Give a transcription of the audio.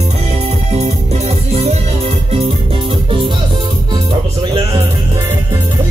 Así suena. Vamos a bailar.